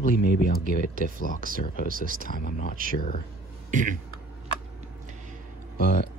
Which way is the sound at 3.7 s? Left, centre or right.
Right.